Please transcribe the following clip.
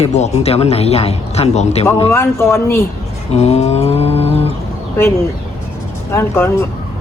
บอกตั้งแต่วันไหนยาย ท่านบอกตั้งแต่วันไหน บอกวันก่อนนี่ อ๋อ เป็นวันก่อน